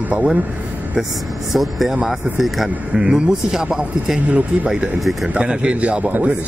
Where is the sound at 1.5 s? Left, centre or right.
Centre.